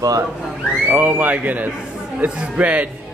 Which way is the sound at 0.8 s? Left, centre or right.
Right.